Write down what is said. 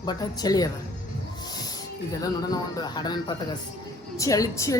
But ಚಳಿ ಅದ. ಇದೆಲ್ಲ ನೋಡೋಣ, ಒಂದು ಹಾಡ ನೆನಪಾತಾಗ. ಚಳಿ ಚಳಿ.